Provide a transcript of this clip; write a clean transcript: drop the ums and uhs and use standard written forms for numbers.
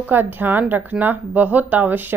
का ध्यान रखना बहुत आवश्यक।